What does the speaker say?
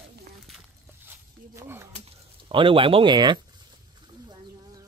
Ủa nữ hoàng 4.000 hả?